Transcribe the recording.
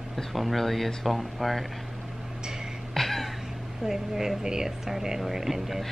This one really is falling apart. Like where the video started and where it ended.